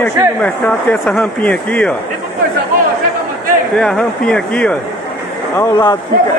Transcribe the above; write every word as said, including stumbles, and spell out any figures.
Aqui no mercado tem essa rampinha aqui, ó. Tem a rampinha aqui, ó. Ao lado fica.